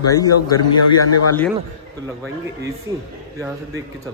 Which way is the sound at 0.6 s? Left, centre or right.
Left.